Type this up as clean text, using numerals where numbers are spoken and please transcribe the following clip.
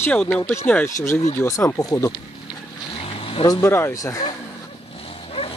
Ще одне уточняюче вже відео, сам по ходу розбираюся.